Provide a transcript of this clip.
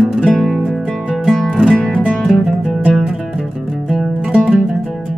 (no speech)